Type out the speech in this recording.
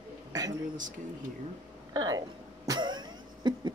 Under the skin here. Ow.